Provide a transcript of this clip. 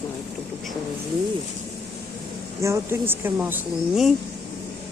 Знаю, хто тут що розуміє. Яготинське масло ні.